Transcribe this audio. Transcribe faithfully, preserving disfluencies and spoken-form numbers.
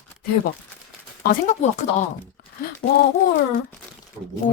대박. 아, 생각보다 크다. 와, 헐.